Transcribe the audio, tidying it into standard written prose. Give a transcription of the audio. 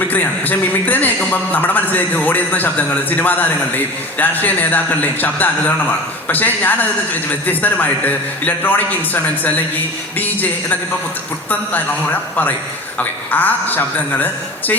മിമിക്രിയാണ്. പക്ഷേ മിമിക്രി എന്ന് കേൾക്കുമ്പം നമ്മുടെ മനസ്സിലേക്ക് ഓടിയെത്തുന്ന ശബ്ദങ്ങൾ സിനിമാ താരങ്ങളുടെയും രാഷ്ട്രീയ നേതാക്കളുടെയും ശബ്ദ അനുകരണമാണ്. പക്ഷേ ഞാനത് വ്യത്യസ്തമായിട്ട് ഇലക്ട്രോണിക് ഇൻസ്ട്രുമെന്റ്സ് അല്ലെങ്കിൽ DJ എന്നൊക്കെ ഇപ്പോൾ പുത്തൻ തലമുറ പറയും. ഓക്കെ, ആ ശബ്ദങ്ങൾ.